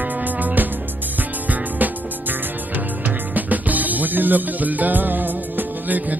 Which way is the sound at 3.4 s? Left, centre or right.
Right.